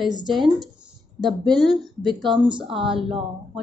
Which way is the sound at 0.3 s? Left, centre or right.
Centre.